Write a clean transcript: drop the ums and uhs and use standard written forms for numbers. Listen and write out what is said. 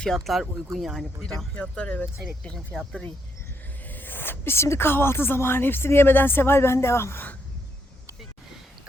Fiyatlar uygun yani burada. Birim fiyatlar evet. Evet, birim fiyatları iyi. Biz şimdi kahvaltı zamanı, hepsini yemeden Seval ben devam.